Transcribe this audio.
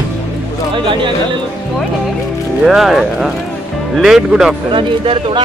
Yeah. Late good afternoon. इधर थोड़ा।